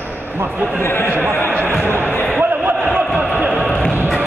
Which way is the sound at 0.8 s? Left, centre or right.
Left.